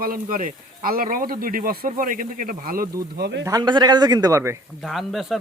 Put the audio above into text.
পালন করে, আল্লাহর রহমতে 2টি বছর পরে কিন্তু এটা ভালো দুধ হবে। ধান বেচা টাকা তো কিনতে পারবে। ধান বেচার।